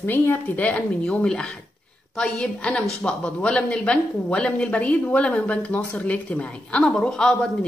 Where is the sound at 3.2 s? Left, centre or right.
Centre.